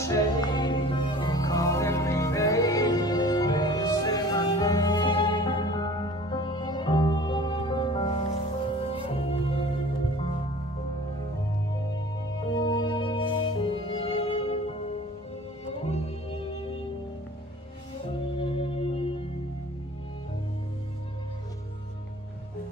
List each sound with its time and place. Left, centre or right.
0.0 s music: centre
12.5 s music: centre
15.6 s music: centre
18.4 s music: centre